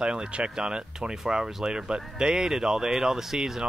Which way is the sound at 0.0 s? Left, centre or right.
Right.